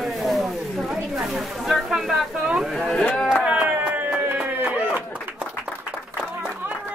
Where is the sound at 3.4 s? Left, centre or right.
Centre.